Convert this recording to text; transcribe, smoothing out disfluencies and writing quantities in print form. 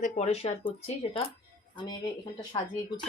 পরে শেয়ার করছি সেটা। আমি আগে এখানটা সাজিয়ে গুছিয়ে।